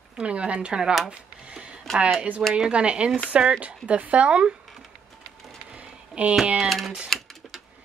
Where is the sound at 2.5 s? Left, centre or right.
Right.